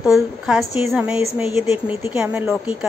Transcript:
तो ख़ास चीज़ हमें इसमें ये देखनी थी कि हमें लौकी का।